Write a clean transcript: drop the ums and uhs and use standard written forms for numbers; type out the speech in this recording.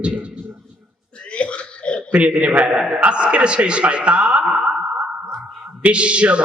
প্রিয় দিনী ভাইরা, আজকের সেই শয়তান বিশ্ব।